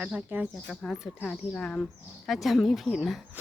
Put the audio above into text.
พระแก้วจักรพรรดิสุทธาธิราม ถ้าจำไม่ผิดนะ